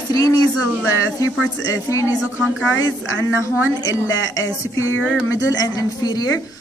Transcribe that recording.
Three nasal, three parts, three nasal conchae. عندنا هون ال superior, middle and inferior.